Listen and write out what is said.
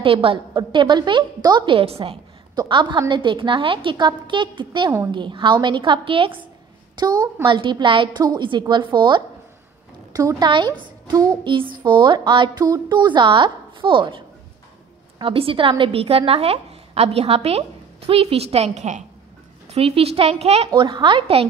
Table, और table पे दो प्लेट्स हैं। तो अब हमने देखना है कि कप केक कितने होंगे। How many cup cakes? 2 multiply 2 is equal 4, 2 times 2 is 4 और 2 2s are 4। अब इसी तरह हमने बी करना है। अब यहाँ पे 3 फिश टैंक हैं, 3 फिश टैंक है और हर टैंक।